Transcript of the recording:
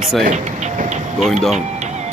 Saying? Going down.